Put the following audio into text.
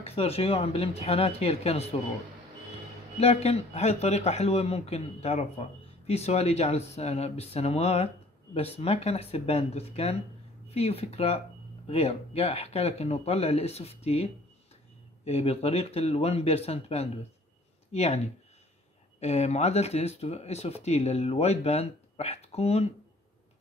أكثر شيوعا بالامتحانات هي ال Constant rule، لكن هاي الطريقة حلوة ممكن تعرفها. في سؤال يجي على السنة بالسنوات، بس ما كان يحسب bandwidth، كان في فكرة غير، قاعد حكى لك انه طلع ال S of t بطريقة ال 1% bandwidth، يعني معادلة ال S of t لل wide band راح تكون.